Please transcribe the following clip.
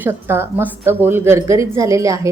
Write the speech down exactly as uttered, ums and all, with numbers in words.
शकता, मस्त गोल गरगरीत झालेले आहेत.